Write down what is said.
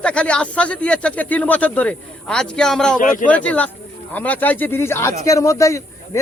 খালি আশ্বাসই দিয়েছে আজকে 3 বছর ধরে। আজকে আমরা অবরোধ করেছি, আমরা চাইছি ব্রিজ আজকের মধ্যেই।